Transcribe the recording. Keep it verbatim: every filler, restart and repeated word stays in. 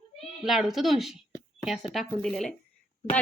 लाडूचं दोनशे. हे असं टाकून दिलेलं आहे.